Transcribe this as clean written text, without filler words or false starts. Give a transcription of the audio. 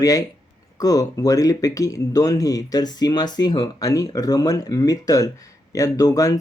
पर्याय क वरीलपैकी दोन्ही. तर सीमा सिंह आणि रमन मित्तल या दोघांचं.